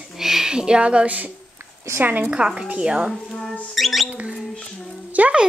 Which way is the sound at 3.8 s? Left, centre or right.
Centre.